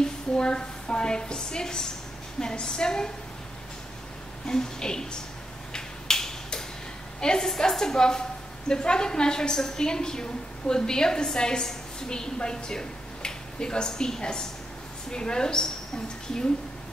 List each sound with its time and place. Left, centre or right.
0.0 s a woman's voice: centre
4.5 s a woman's voice: centre
5.7 s finger snapping: centre
7.2 s a woman's voice: centre